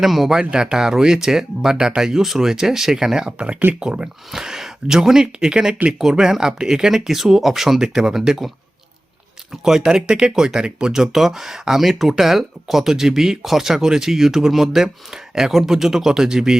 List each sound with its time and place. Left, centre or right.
0.0 s speech: centre
0.3 s speech: centre
3.3 s speech: right
4.3 s speech: centre
7.8 s speech: centre
9.5 s speech: centre
10.9 s speech: centre